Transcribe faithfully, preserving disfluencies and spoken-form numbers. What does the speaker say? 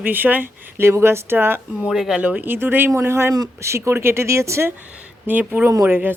বিষয়, লেবু গাছটা মরে গেল। ইঁদুরেই মনে হয় শিকড় কেটে দিয়েছে, নিয়ে পুরো মরে গেছে।